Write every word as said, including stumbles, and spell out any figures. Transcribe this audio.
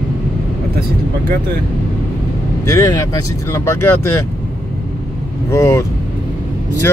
Относительно богатая. Деревня относительно богатая. Вот. Все.